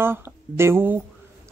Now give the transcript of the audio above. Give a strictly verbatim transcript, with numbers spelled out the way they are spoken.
Dehu.